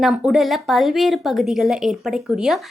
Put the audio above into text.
நம் உடலில் பல்வேறு பகுதிகளில் ஏற்படக்கூடிய